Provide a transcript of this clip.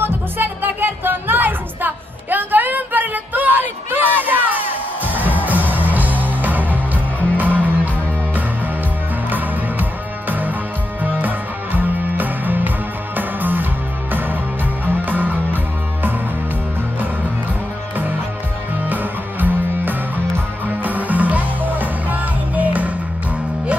Muuta kuin sen, että tämä kertoo naisesta, jonka ympärille tuolit tuodaan! Se on nainen.